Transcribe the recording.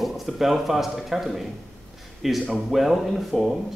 Of the Belfast Academy is a well-informed,